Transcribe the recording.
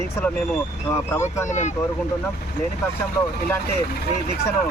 దీక్షలో మేము ప్రభుత్వాన్ని మేము కోరుకుంటున్నాం. లేని పక్షంలో ఇలాంటి ఈ దీక్షను.